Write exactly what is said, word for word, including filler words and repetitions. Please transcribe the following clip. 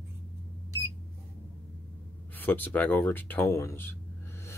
Flips it back over to tones.